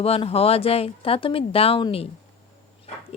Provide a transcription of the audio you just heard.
হওয়া যায় তা তুমি দাওনি।